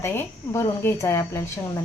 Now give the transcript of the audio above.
आता हे भरून घ्यायचं आहे आपल्याला शेंगदाणे.